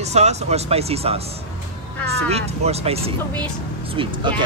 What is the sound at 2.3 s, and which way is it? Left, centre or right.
Speech, centre.